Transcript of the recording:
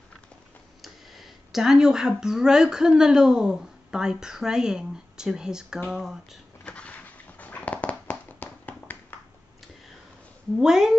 Daniel had broken the law by praying to his God. When